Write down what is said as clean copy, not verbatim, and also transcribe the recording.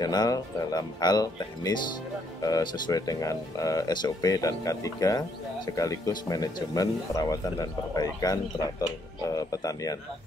Dalam hal teknis sesuai dengan SOP dan K3, sekaligus manajemen perawatan dan perbaikan traktor pertanian.